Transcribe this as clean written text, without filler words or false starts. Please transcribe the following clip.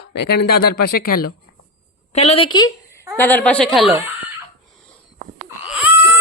এখানে দাদার পাশে খেলো, খেলো দেখি, দাদার পাশে খেলো।